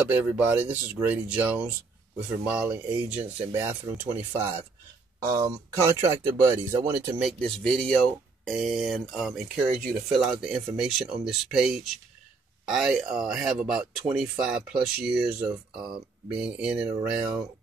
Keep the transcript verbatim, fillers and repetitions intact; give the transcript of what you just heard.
Up, everybody? This is Grady Jones with Remodeling Agents and Bathroom twenty-five. Um, Contractor Buddies, I wanted to make this video and um, encourage you to fill out the information on this page. I uh, have about twenty-five plus years of um, being in and around